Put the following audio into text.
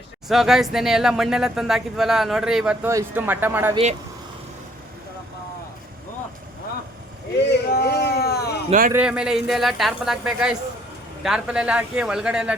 So guys, ನೆನ್ನೆ ಎಲ್ಲ ಮಣ್ಣೆಲ್ಲ ತಂದು ಹಾಕಿದ್ವಲ್ಲ ನೋಡ್ರಿ, ಇವತ್ತು ಇಷ್ಟು ಮಟ್ಟ ಮಾಡವಿ ನೋಡ್ರಿ. ಆಮೇಲೆ ಹಿಂದೆ ಎಲ್ಲ ಟಾರ್ಪಲ್ ಹಾಕ್ಬೇಕು ಗೈಸ್. ಟಾರ್ಪಲ್ ಎಲ್ಲ ಹಾಕಿ ಒಳಗಡೆ ಎಲ್ಲ.